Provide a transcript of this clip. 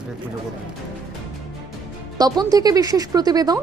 পুজো করব। তপন থেকে বিশেষ প্রতিবেদন।